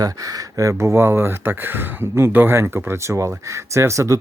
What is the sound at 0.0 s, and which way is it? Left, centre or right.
Speech, right.